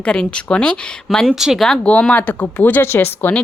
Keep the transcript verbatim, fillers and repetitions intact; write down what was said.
అలంకరించుకొని మంచిగా గోమాతకు పూజ చేసుకొని.